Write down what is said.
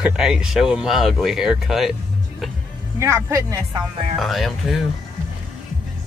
I ain't showing my ugly haircut. You're not putting this on there. I am too.